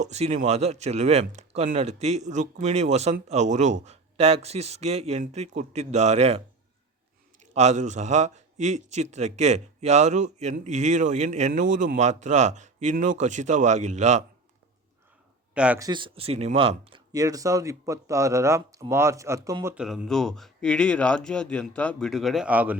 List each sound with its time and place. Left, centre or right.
0.0 s speech: right
7.5 s speech: right
15.5 s speech: centre
15.9 s speech: right